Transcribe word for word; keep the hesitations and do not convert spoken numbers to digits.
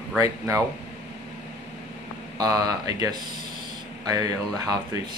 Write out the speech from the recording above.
Right now, uh, I guess I'll have to.